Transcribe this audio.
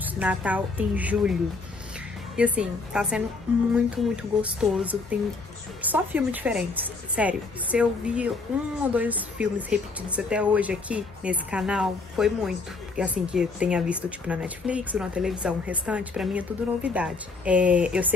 Natal em Julho. E assim, tá sendo muito, muito gostoso. Tem só filmes diferentes. Sério, se eu vi um ou dois filmes repetidos até hoje aqui nesse canal, foi muito. Porque assim, que tenha visto tipo na Netflix ou na televisão, o restante, pra mim é tudo novidade. Eu sei.